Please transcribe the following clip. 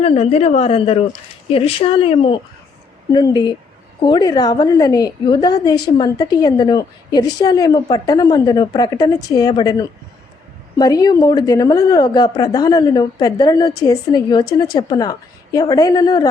నొందిన వారందరూ యెరూషలేము నుండి కూడి రావలెనని యూదాదేశమంతటి యందును యెరూషలేము పట్టణమందును ప్రకటన చేయబడెను. మరియు 3 దినములలోగా ప్రధానులను పెద్దలను చేసిన యోచన చొప్పున ఎవడైనను.